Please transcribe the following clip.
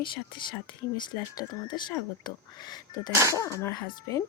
সাথে সাথে হিমেশ লাইফটা তোমাদের স্বাগত। তো দেখো, আমার হাজবেন্ড।